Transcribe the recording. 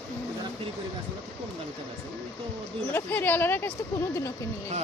যারা ফেরি করে বেচে ওরা তো কম দামিতে বেচে, উনি তো 2 আমরা ফেরিওয়ালার কাছ থেকে কোনোদিনও কিনি।